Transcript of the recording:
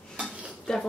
Derfor.